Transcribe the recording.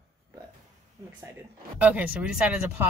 But I'm excited. Okay, so we decided to pause.